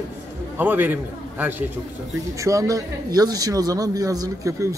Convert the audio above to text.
Ama verimli. Her şey çok güzel. Peki şu anda yaz için o zaman bir hazırlık yapıyor musunuz?